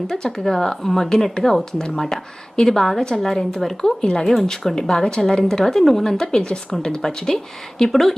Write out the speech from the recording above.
చక్కగా మగ్గినట్టుగా అవుతుందన్నమాట. ఇది బాగా చల్లారేంత వరకు ఇలాగే ఉంచుకోండి. బాగా చల్లారిన తర్వాత నూనె అంతా పీల్చేసుకుంటుంది పచ్చడి. ఇప్పుడు.